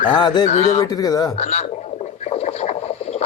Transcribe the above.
అదే వీడియో పెట్టిరు కదా. అన్న.